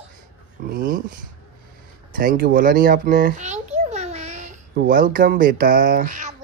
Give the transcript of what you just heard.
Me thank you बोला नहीं आपने। Thank you mama. Welcome बेटा।